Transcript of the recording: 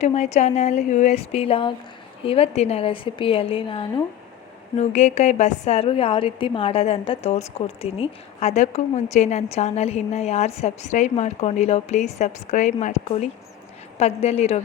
To my channel USB log. ಇವತ್ತಿನ ರೆಸಿಪಿಯಲ್ಲಿ ನಾನು ನುಗ್ಗೆಕಾಯಿ ಬಸ್ಸಾರು ಯಾವ ರೀತಿ ಮಾಡೋದಂತ ತೋರಿಸ್ಕೊಡ್ತೀನಿ. ಅದಕ್ಕೂ ಮುಂಚೆ ನನ್ನ ಚಾನಲ್ ಇನ್ನೂ ಯಾರು ಸಬ್ಸ್ಕ್ರೈಬ್ ಮಾಡ್ಕೊಂಡಿಲ್ಲೋ ಪ್ಲೀಸ್ ಸಬ್ಸ್ಕ್ರೈಬ್ ಮಾಡ್ಕೊಳ್ಳಿ. ಪಕ್ಕದಲ್ಲಿರೋ.